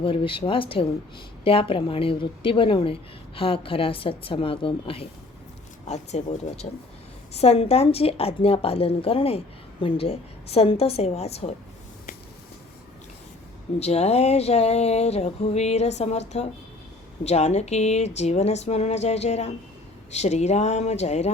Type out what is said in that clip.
विश्वास ठेवून त्याप्रमाणे वृत्ती बनवणे हा खरा सत्समागम आहे. आजचे बोधवचन: संतांची आज्ञा पालन करणे म्हणजे संतसेवाच होय. जय जय रघुवीर समर्थ. जानकी जीवनस्मरण जय जय राम. श्रीराम जय राम.